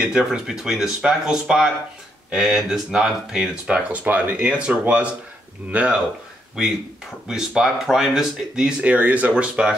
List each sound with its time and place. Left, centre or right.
0.0 s speech: centre
7.2 s speech: centre